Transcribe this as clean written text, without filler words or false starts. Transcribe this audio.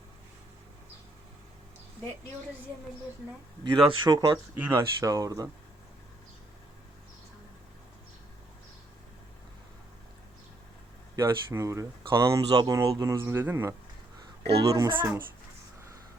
Bekliyoruz yemelerini. Biraz şok at, in aşağı oradan. Gel şimdi buraya. Kanalımıza abone oldunuz mu dedin mi? Olur musunuz?